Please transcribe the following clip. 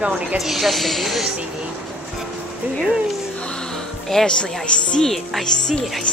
Going to get the Justin Bieber CD. Ashley, I see it. I see it. I